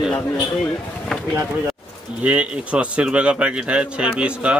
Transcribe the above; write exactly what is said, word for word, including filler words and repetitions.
ये एक सौ अस्सी रुपये का पैकेट है, छः पीस का।